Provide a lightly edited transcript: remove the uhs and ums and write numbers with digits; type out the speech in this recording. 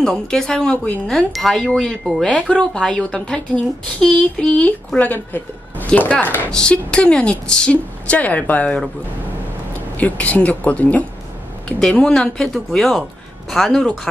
넘게 사용하고 있는 바이오일보의 프로바이오덤 타이트닝 T3 콜라겐 패드. 얘가 시트면이 진짜 얇아요, 여러분. 이렇게 생겼거든요. 이렇게 네모난 패드고요. 반으로.